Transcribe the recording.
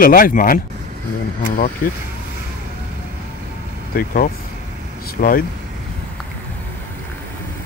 Alive, man. And then unlock it, take off, slide.